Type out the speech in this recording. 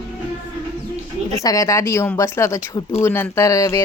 इथं सगळ्यात आधी येऊन बसला होता छोटू, नंतर.